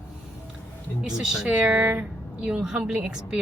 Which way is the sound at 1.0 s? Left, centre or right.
Centre.